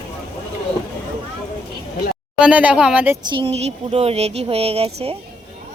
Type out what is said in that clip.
বন্ধুরা দেখো আমাদের চিংড়ি পুরো রেডি হয়ে গেছে।